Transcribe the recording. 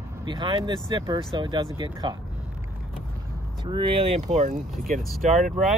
behind this zipper so it doesn't get caught. It's really important to get it started right.